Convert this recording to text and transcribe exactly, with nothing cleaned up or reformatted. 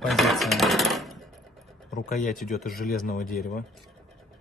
Позиция. Рукоять идет из железного дерева.